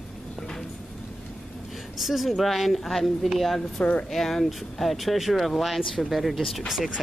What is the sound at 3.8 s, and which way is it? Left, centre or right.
Speech, left.